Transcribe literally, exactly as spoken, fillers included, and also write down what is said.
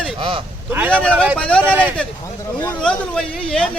తొమ్మిదో నెల పోయి పదో నెల అవుతుంది. మూడు రోజులు పోయి ఏ.